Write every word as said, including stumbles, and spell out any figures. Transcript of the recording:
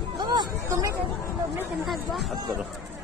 বাবা, তুমি তোমরা এখানে থাকবা। হাত ধরো।